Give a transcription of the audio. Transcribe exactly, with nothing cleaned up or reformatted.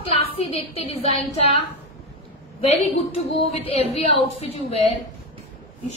Classy দেখতে ডিজাইনটা, very good to go with every outfit you wear.